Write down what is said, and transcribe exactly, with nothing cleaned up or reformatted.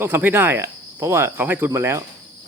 ต้องทำให้ได้อะเพราะว่าเขาให้ทุนมาแล้ว